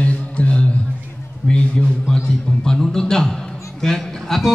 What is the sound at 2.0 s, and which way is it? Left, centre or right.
A man's voice, centre.